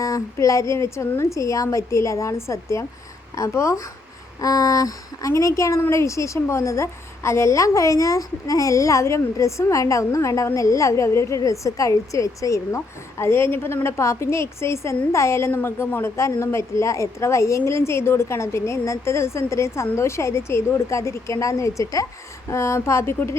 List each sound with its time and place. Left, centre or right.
0.0 s a woman's voice: left